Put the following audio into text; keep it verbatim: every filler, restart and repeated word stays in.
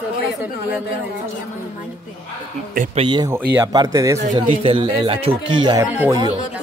Es pellejo. Y aparte de eso, sentiste el, el, la chuquilla de pollo.